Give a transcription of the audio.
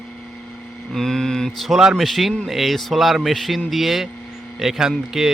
Solar machine, এই solar machine দিয়ে এখানকে।